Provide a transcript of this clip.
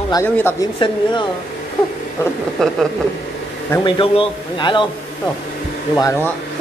Là giống như tập dưỡng sinh vậy đó. Này không miền Trung luôn, Quảng Ngãi luôn. Vô bài luôn á.